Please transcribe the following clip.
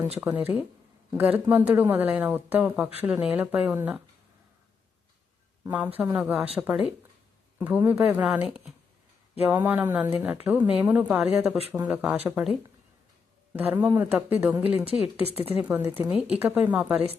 ఉంచుకొనిరి. గరుత్మంతుడు మొదలైన ఉత్తమ పక్షులు నేలపై ఉన్న మాంసమునకు ఆశపడి భూమిపై వ్రాని యవమానం నందినట్లు మేమును పారిజాత పుష్పములకు ఆశపడి ధర్మమును తప్పి దొంగిలించి ఇట్టి స్థితిని పొందితిమి. ఇకపై మా పరిస్థితి.